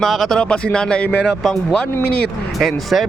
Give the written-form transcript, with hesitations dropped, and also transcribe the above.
Mga katropa, si Nanay meron pang 1 minute and 7